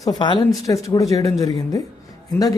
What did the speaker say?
So ఫాలెన్స్ test కూడా చేయడం జరిగింది. ఇందాక.